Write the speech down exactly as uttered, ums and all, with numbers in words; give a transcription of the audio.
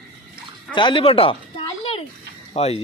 ചാലിപ്പെട്ടോ? അയ്യ.